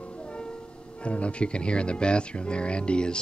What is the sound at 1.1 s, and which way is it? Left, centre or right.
Speech, left.